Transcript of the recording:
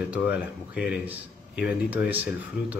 Todas las mujeres, y bendito es el fruto